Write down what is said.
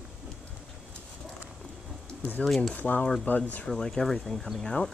Zillion flower buds for like everything coming out.